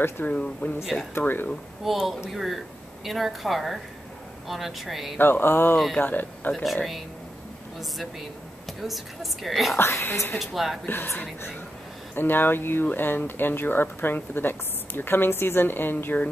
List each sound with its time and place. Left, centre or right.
0.2 s speech: left
1.1 s speech: left
1.9 s a woman's voice: centre
5.2 s speech: left
6.5 s a woman's voice: centre
8.8 s a woman's voice: centre
9.8 s speech: left
10.4 s a woman's voice: centre
10.9 s speech: left